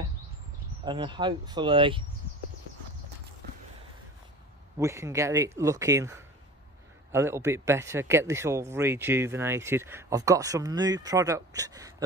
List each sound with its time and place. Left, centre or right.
0.8 s speech: centre
4.7 s speech: centre